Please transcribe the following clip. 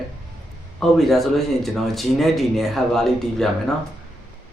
ဟုတ်ပြီဒါဆိုလို့ရှိရင်ကျွန်တော် G နဲ့ D နဲ့ half bar လေးတီးပြမယ်နော်။